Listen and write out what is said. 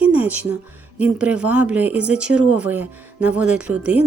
Безкінечно. Він приваблює і зачаровує, наводить людину.